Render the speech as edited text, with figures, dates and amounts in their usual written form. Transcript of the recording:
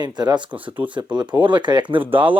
Інтерес Конституція Пилипа Орлика як невдала.